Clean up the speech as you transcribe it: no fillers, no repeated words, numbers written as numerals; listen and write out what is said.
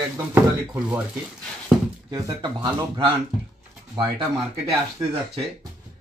একদম টোটালি খুলবো আর কি, যেহেতু একটা ভালো ব্র্যান্ড বা এটা মার্কেটে আসতে যাচ্ছে।